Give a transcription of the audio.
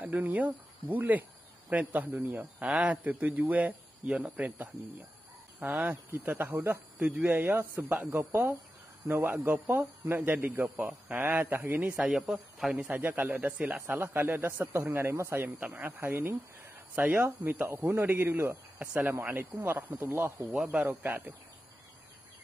Dunio, buleh perintoh dunio. Ha, tu tujue yo nok perintoh dunio. Ha, kito tahu doh tujue yo sebab gapo, nok wak gapo, nok jadi gapo. Ha, tu hari ni sayo pun, hari ni sajo, kalu ado silap saloh, kalu ado setuh denge demo, sayo minto maaf hari ni. Sayo minto huno diri dulu. Assalamualaikum warahmatullahi wabarakatuh.